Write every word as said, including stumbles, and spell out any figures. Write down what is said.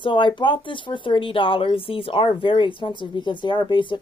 So I bought this for thirty dollars. These are very expensive because they are basically